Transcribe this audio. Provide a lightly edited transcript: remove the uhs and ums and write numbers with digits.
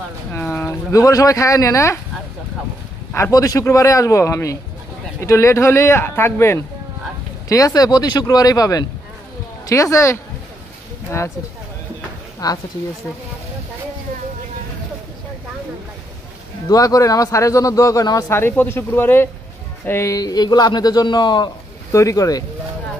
দুপুরে সবাই খায় নিয়ে না? আর প্রতি শুক্রবারে আসবো আমি, একটু লেট হলেই থাকবেন, ঠিক আছে? প্রতি শুক্রবারেই পাবেন, ঠিক আছে? আচ্ছা আচ্ছা ঠিক আছে। দোয়া করেন আমার স্যারের জন্য, দোয়া করেন। আমার স্যারই প্রতি শুক্রবারে এইগুলো আপনাদের জন্য তৈরি করে।